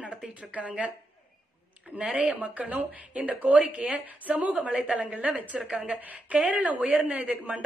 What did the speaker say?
நடத்திட்டு இருக்காங்க. நிறைய மக்களும் இந்த கோரிக்கையை சமூக வலைதளங்கள்ல வச்சிருக்காங்க. கேரள உயர் நீதிமன்ற.